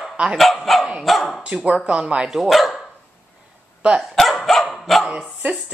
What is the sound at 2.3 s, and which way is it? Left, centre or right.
Speech, centre.